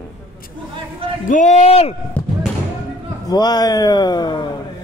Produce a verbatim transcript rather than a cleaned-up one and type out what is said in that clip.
गोल भयो।